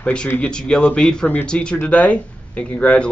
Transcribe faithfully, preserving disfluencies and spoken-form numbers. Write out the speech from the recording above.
Make sure you get your yellow bead from your teacher today, and congratulations.